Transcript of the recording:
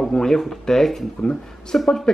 Algum erro técnico, né? Você pode pegar